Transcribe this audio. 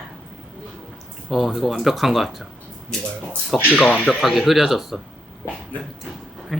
이거 완벽한 것 같죠? 뭐가요? 덕지가 완벽하게 흐려졌어. 네?